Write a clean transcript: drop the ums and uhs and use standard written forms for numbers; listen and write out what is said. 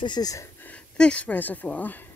This is this reservoir.